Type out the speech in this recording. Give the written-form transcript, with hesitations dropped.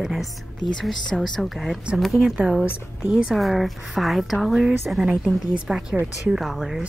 Goodness, these are so, so good. So I'm looking at those. These are $5, and then I think these back here are $2.